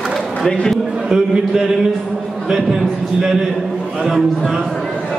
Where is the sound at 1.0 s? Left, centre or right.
Centre.